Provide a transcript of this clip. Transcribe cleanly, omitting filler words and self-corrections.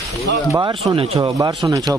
1206, 1206.